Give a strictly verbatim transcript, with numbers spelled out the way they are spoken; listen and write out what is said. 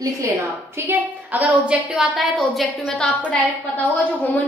लिख लेना आप, ठीक है। अगर ऑब्जेक्टिव आता है तो ऑब्जेक्टिव में तो आपको डायरेक्ट पता होगा जो होमो।